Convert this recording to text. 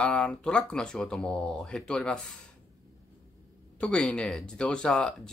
トラックの仕事も減っております。特にね、自動車。